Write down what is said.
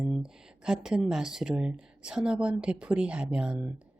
같은 마술을 서너 번 되풀이하면.